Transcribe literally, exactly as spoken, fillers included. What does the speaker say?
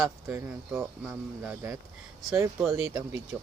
Afternoon po, Ma'am Lodet. Sorry po late ang video.